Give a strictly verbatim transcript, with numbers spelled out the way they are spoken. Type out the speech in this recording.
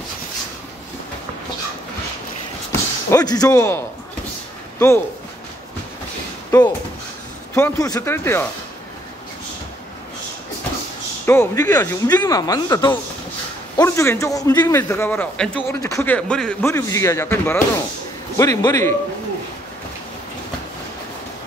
어, 좋아. 또, 또, two one two 스트레이트야. 또 움직여야지. 움직이면 안 맞는다. 또 오른쪽 왼쪽 움직이면서 들어가봐라. 왼쪽 오른쪽 크게 머리 머리 움직여야지. 아까 뭐라더노? 머리 머리.